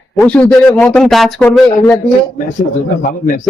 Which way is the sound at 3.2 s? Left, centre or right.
Left.